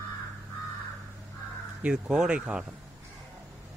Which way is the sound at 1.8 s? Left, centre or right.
Centre.